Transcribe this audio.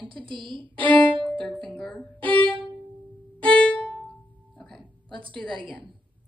To D, third finger. Okay, let's do that again.